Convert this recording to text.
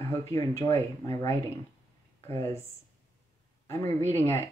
I hope you enjoy my writing, because I'm rereading it.